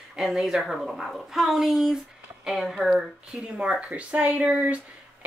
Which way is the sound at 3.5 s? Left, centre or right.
Centre.